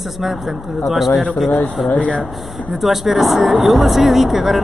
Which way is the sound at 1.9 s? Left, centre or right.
Left.